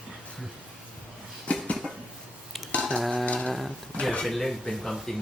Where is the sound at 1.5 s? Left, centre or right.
Left.